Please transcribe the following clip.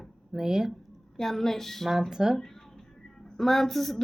Neyi? Yanlış. Mantı. Mantı.